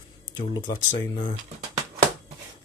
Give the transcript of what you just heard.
Do love that scene there.